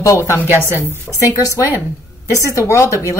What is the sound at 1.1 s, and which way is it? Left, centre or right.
Speech, left.